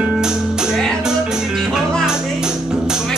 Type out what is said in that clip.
É louco de enrolado, hein? Como é